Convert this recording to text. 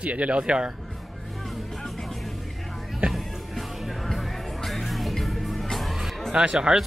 姐姐聊天儿。啊，小孩。